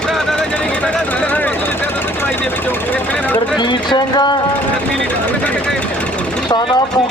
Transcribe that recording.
Gurjeet Singh 29 litre ددھ کڈھ کے۔ Son of.